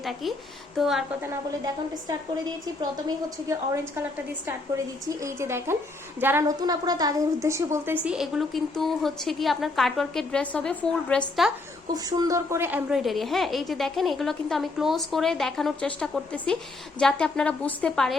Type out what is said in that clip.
থাকি। তো আর কথা না বলে দেখানোটা স্টার্ট করে দিয়েছি। প্রথমেই হচ্ছে গিয়ে অরেঞ্জ কালারটা দিয়ে স্টার্ট করে দিচ্ছি। এই যে দেখেন, যারা নতুন আপুরা তাদের উদ্দেশ্যে বলতেছি, এগুলো কিন্তু হচ্ছে কি আপনার কাটওয়ার্কের ড্রেস হবে। ফুল ড্রেসটা খুব সুন্দর করে এমব্রয়ডারি। হ্যাঁ, এই যে দেখেন, এগুলো কিন্তু আমি ক্লোজ করে দেখানোর চেষ্টা করতেছি যাতে আপনারা বুঝতে পারেন।